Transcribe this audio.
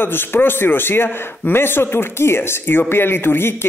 Τους προς τη Ρωσία μέσω Τουρκίας, η οποία λειτουργεί και